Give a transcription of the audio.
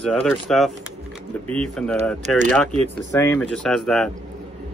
The other stuff, the beef and the teriyaki, it's the same. It just has that.